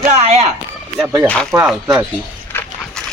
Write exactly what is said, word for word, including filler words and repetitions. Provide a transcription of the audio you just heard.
આયા. એટલે ભાઈ, હા, કોઈ આવતા હતી.